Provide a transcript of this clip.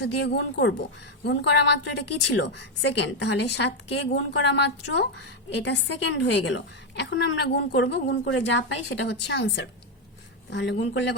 দিয়ে গুণ করব। গুণ করা মাত্র এটা কি ছিল? সেকেন্ড। তাহলে 7কে গুণ করা মাত্র এটা সেকেন্ড হয়ে গেল। এখন আমরা গুণ করব, গুণ করে যা পাই সেটা হচ্ছে আনসার। তাহলে গুণ করলে